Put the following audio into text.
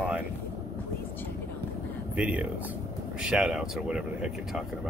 On videos or shout outs or whatever the heck you're talking about.